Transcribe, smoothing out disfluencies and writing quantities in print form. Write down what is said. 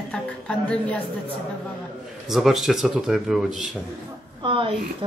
Tak pandemia zdecydowała. Zobaczcie, co tutaj było dzisiaj. Oj, to.